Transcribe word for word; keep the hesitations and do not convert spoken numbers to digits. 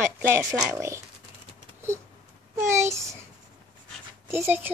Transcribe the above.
Let it fly away. Nice. These actually.